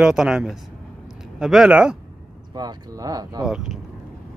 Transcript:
وطن عماس بالعه. تبارك الله. تبارك الله.